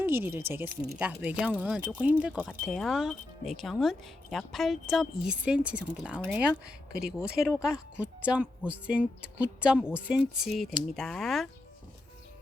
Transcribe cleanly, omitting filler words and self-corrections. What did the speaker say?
길이를 재겠습니다. 외경은 조금 힘들 것 같아요. 내경은 약 8.2cm 정도 나오네요. 그리고 세로가 9.5cm 됩니다.